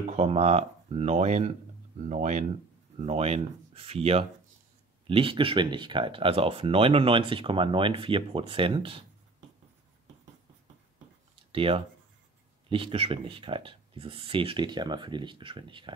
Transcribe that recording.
0,9994 Lichtgeschwindigkeit, also auf 99,94% der Lichtgeschwindigkeit. Dieses C steht ja immer für die Lichtgeschwindigkeit.